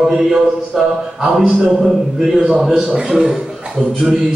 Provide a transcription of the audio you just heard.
Videos and stuff. I'll be still putting videos on this one too with Judy.